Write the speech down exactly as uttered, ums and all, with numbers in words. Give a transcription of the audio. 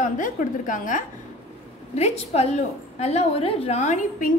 வந்து கொடுத்துருக்காங்க. ரிச் பல்லு, நல்லா ஒரு ராணி பிங்க்.